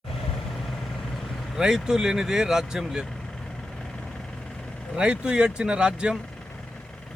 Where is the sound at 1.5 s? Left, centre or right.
Centre.